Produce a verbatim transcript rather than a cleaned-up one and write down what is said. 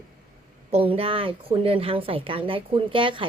ปลงได้ คุณเดินทางสายกลางได้ คุณแก้ไข